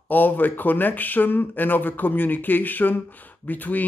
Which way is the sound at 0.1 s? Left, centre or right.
Left.